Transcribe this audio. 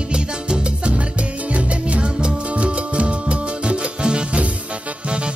Vida, sanmarqueña de mi amor.